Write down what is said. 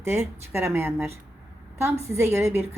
De çıkaramayanlar. Tam size göre bir